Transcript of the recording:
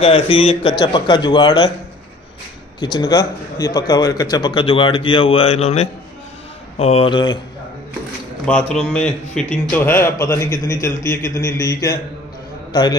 ऐसी ये कच्चा पक्का जुगाड़ है किचन का, ये पक्का कच्चा पक्का जुगाड़ किया हुआ है इन्होंने। और बाथरूम में फिटिंग तो है, अब पता नहीं कितनी चलती है कितनी लीक है। टाइलें।